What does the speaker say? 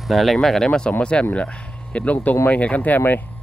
หน้าแล้งมาก็ได้มาซ่อมมาแซมนี่ล่ะ เฮ็ดลงตรงใหม่ เฮ็ดคันแทใหม่